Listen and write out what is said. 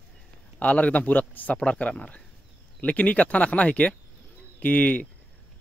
आलर एकदम पूरा सपड़ार करनर। लेकिन ई कत्थन अख़ना हिके कि।